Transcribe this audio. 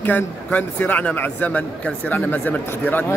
كان صراعنا مع الزمن، كان صراعنا مع زمن التحضيرات.